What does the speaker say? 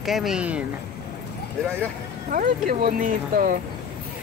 Kevin. Mira, mira. Ay, qué bonito.